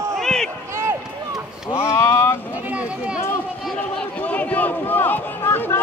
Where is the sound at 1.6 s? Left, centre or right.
Left.